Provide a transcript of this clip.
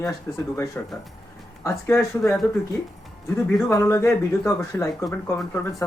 আসতেছে দুবাই সরকার। আজকে শুধু এতটুকুই। যদি ভিডিও ভালো লাগে, ভিডিওতে অবশ্যই লাইক করবেন, কমেন্ট করবেন।